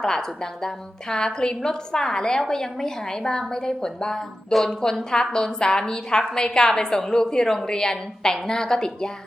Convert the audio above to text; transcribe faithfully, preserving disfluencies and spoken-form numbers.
กระจุดด่างดำทาครีมลดฝ้าแล้วก็ยังไม่หายบ้างไม่ได้ผลบ้าง โดนคนทักโดนสามีทักไม่กล้าไปส่งลูกที่โรงเรียน แต่งหน้าก็ติดยาก